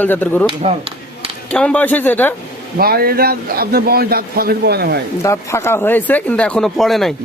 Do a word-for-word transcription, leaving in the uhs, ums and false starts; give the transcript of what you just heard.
জাতের গরু। কেমন বয়স হয়েছে এটা? ভাই, এটা আপনার বয়স দাঁত ফাঁকে পড়ে না ভাই। দাঁত ফাঁকা হয়েছে কিন্তু এখনো পড়ে নাই।